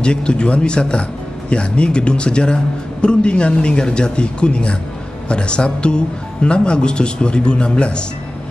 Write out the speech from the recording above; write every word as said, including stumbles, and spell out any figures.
Objek tujuan wisata, yakni Gedung Sejarah Perundingan Linggarjati Kuningan pada Sabtu enam Agustus dua ribu enam belas.